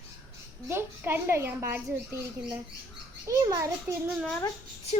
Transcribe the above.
ദേ കണ്ടോ ഞാൻ ബാഡ്ജ് കുത്തിയിരിക്കുന്നത്. ഈ മരത്തിൽ നിന്ന് നിറച്ച്.